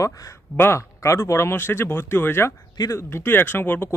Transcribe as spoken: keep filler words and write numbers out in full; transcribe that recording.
বা কারুর পরামর্শে যে ভর্তি হয়ে যা, ফির দুটোই একসঙ্গে পড়বো।